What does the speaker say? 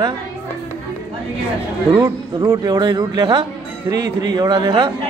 Root root एउटै root लेख, 3 3 एउटा लेख।